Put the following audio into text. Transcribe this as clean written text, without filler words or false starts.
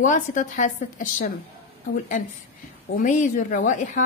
بواسطة حاسة الشم أو الأنف. أميز الروائح.